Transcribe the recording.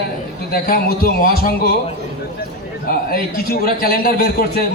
একটু দেখা মতুয়া মহাসংঘ এই কিছু ওরা ক্যালেন্ডার বের করছে।